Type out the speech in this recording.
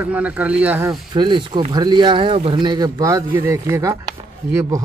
मैंने कर लिया है फिल, इसको भर लिया है और भरने के बाद ये देखिएगा ये बहुत।